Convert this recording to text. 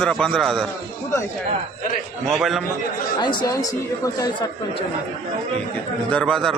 15-15 हजार. Mobile number? 808039695. ठीक आहे. दर बाजार.